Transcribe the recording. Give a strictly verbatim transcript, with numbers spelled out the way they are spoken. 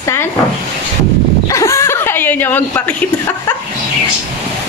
Stan? Ayaw niya magpakita.